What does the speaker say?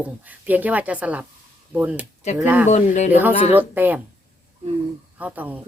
เพียงแค่ว่าจะสลับบน จะขึ้นบนเลย หรือเฮาสิลดแต้ม อืม เฮาต้อง